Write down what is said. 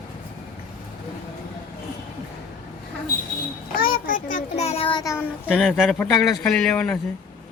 તને તારે ફટાકડા જ ખાલી લેવાના છે?